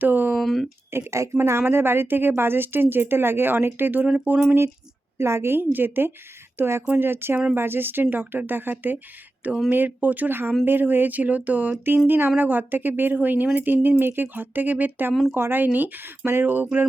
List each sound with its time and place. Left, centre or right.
0.0 s speech: right
0.3 s speech: centre
0.9 s a woman's voice: right
5.1 s a woman's voice: right
6.6 s a woman's voice: right
15.1 s speech: centre
15.4 s a woman's voice: right